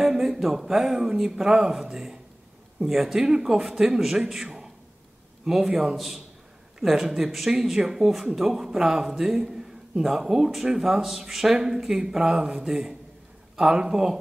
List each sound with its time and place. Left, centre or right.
0.0 s a man's voice: centre